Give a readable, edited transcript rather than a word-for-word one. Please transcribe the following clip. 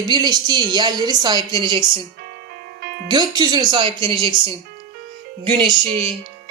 Birleştiği yerleri sahipleneceksin. Gökyüzünü sahipleneceksin. Güneşi,